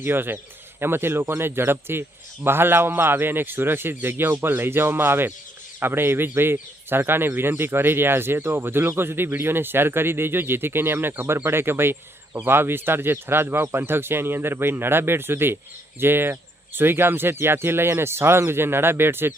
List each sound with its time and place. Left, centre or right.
0.0 s a man's voice: right